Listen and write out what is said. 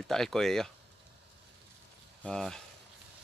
딸 거예요. 아.